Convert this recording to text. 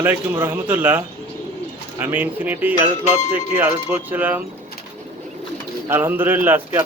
আলাইকুম রহমতুল্লাহ। আমি infinity Azad lodge থেকে আজাদ বলছিলাম। আলহামদুলিল্লাহ, আজকে।